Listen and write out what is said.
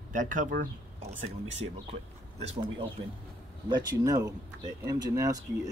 That cover, oh, a second, let me see it real quick. This one we open, let you know that M. Janowski